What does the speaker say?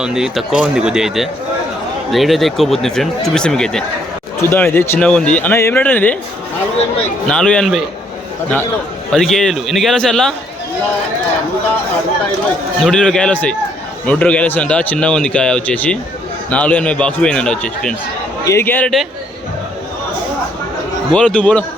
ఉంది, తక్కువ ఉంది కొద్దిగా అయితే. రేట్ అయితే ఎక్కువ పోతుంది ఫ్రెండ్స్. చూపిస్తే మీకు అయితే చూద్దాం. అయితే చిన్నగా ఉంది అన్న. ఏం రేట్ అనేది? 480. 10 కేజీలు. ఎన్ని కాయలు వస్తాయి అలా? 120 కాయలు వస్తాయి. 120 కాయలు వస్తాయంట. చిన్నగా ఉంది కాయ వచ్చేసి. 480 బాక్స్ పోయిందంట వచ్చేసి ఫ్రెండ్స్. ఏది క్యారెటే? బోలో తూ బోలో.